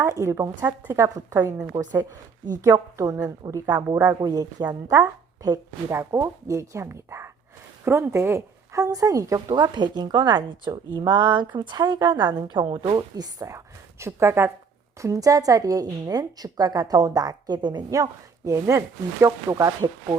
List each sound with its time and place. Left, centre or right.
0.0 s a woman's voice: right
1.6 s speech: right
2.0 s a woman's voice: right
9.6 s a woman's voice: right
14.0 s a woman's voice: right
15.0 s a woman's voice: right
17.9 s a woman's voice: right